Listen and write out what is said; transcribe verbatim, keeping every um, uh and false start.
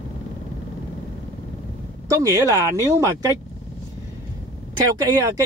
Có nghĩa là nếu mà cái theo cái cái.